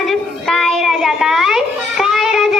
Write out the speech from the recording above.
काय राजा काय, काय राजा.